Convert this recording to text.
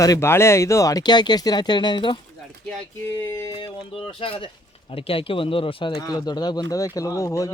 ಸರಿ, ಬಾಳೆ ಇದು ಅಡಿಕೆ ಹಾಕಿ ಎಷ್ಟು ದಿನ ಆಚರಣೆ ಇದು? ಇದು ಅಡಿಕೆ ಹಾಕಿ 1.5 ವರ್ಷ ಆಗದೆ. ಅಡಿಕೆ ಹಾಕಿ 1.5 ವರ್ಷ ಆಗಿದೆ. ಕೆಲವು ದೊಡ್ಡದಾಗಿ ಬಂದವೆ, ಕೆಲವು ಹೋಗಿ.